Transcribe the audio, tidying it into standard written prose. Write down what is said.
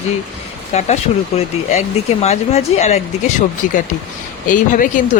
কাটা শুরু করে দিই। একদিকে মাছ ভাজি আর একদিকে সবজি কাটি। এইভাবে কিন্তু।